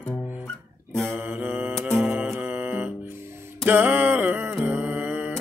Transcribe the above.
Da da da da da da.